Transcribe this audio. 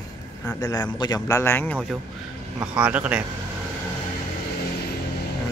Đây là một cái dòng lá láng nha cô chú, mà hoa rất là đẹp.